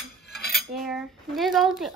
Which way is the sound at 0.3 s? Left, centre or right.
Centre.